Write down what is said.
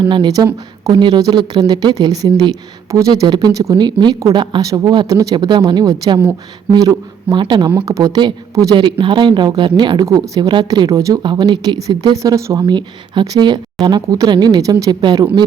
అన్న నిజం కొన్ని రోజుల క్రిందటే తెలిసింది. పూజ జరిపించుకుని మీకు కూడా ఆ శుభవార్తను చెబుదామని వచ్చాము. మీరు మాట నమ్మకపోతే పూజారి నారాయణరావు గారిని అడుగు. శివరాత్రి రోజు అవనికి సిద్ధేశ్వర స్వామి అక్షయ తన కూతురని నిజం చెప్పారు.